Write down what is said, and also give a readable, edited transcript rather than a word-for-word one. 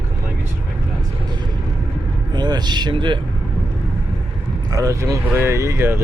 Yakından geçirmek lazım. Evet, şimdi aracımız buraya iyi geldi.